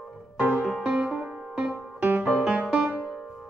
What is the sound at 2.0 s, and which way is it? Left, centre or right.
Music, right.